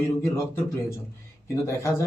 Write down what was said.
রোগীর রক্তের প্রয়োজন, কিন্তু দেখা যায়।